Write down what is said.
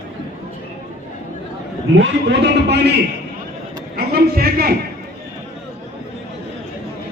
మోరు కోదండపాణి, అల్లం శేఖర్.